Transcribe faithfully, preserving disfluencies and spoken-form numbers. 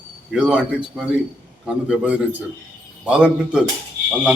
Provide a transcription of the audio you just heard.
ఏదో అంటించుకొని కన్ను దెబ్బతినేసారు. బాధ అనిపిస్తుంది. వాళ్ళు.